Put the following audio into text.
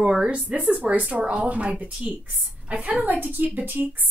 Drawers. This is where I store all of my batiks. I kind of like to keep batiks.